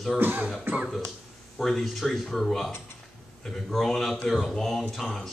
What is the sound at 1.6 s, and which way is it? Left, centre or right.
A man's voice, centre.